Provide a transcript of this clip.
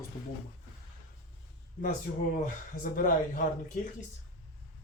Просто бомба. У нас його забирають гарну кількість.